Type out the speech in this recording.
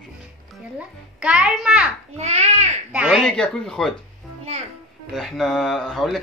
يلا كارما. نعم. بقول لك يا كوكي خد. نعم. إحنا هقول لك.